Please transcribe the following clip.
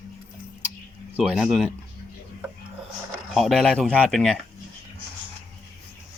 สวยนะตัวนี้ เพาะได้ไล่ธงชาติเป็นไง